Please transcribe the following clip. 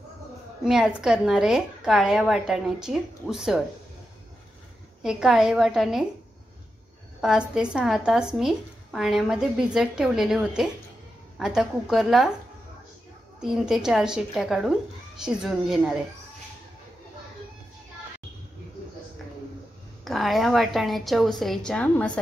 मी आज करणार आहे काळ्या वाटाण्याची उसळ. हे काळे वाटाणे 5 ते 6 तास मी पाण्यामध्ये भिजत ठेवलेले होते. आता कुकरला 3 ते 4 शिट्ट्या काढून शिजवून घेणार आहे. काळ्या वाटाण्याच्या उसळीच्या मसाल्याची.